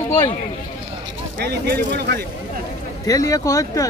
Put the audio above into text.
બોલ. થેલી બોલો ખાલી. થેલી 170.